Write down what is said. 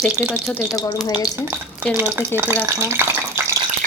দেখতে পাচ্ছ তেলটা গরম হয়ে গেছে। এর মধ্যে কেটে রাখা।